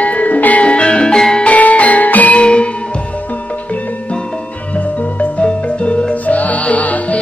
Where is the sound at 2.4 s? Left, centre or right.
Left.